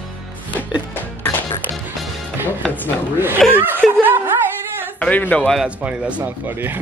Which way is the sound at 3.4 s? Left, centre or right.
Centre.